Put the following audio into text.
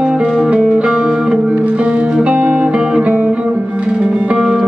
(no speech)